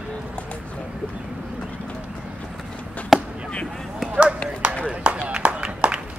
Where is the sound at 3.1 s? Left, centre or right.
Centre.